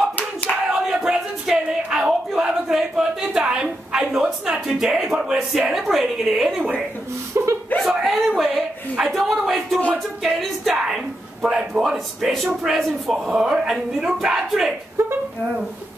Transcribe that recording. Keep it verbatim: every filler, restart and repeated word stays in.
Hope you enjoy all your presents, Kaylee. I hope you have a great birthday time. I know it's not today, but we're celebrating it anyway. So anyway, I don't want to waste too much of Kaylee's time, but I brought a special present for her and little Patrick. Oh.